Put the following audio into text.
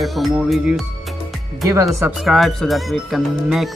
For more videos, give us a subscribe so that we can make.